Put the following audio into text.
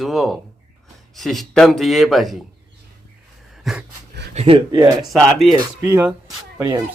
જુઓ, સિસ્ટમથી એ પાછી એ સાદી એસપી હ, પણ એમ.